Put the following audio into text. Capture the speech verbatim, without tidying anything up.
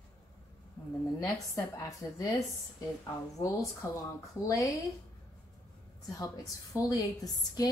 And then the next step after this is our Rose Kaolin Clay to help exfoliate the skin.